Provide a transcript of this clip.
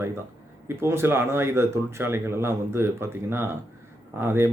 தான். இப்போவும் சில அணு ஆயுத தொழிற்சாலைகள் எல்லாம் வந்து பார்த்திங்கன்னா அதே.